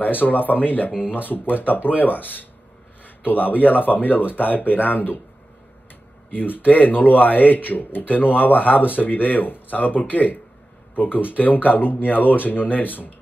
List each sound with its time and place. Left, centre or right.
0.0 s speech: left
6.3 s speech: left